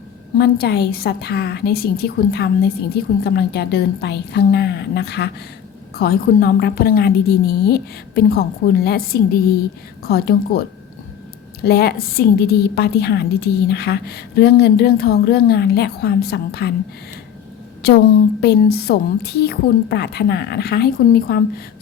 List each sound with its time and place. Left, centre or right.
0.3 s a woman's voice: left
17.8 s a woman's voice: left